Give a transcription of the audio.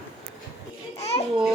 वो।